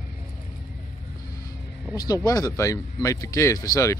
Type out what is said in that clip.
I wasn't aware that they made the gears this early.